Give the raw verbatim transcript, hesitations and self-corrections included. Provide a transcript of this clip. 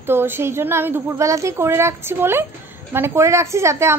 তো সেই জন্য আমি দুপুরবেলাতেই করে রাখছি বলে, মানে করে রাখছি যাতে।